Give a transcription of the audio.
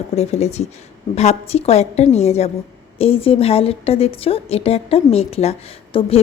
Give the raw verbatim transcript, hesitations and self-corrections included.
করে ফেলেছি, ভাবছি কয়েকটা নিয়ে যাব। এই যে ভায়োলেটটা দেখছো, এটা একটা মেখলা। তো।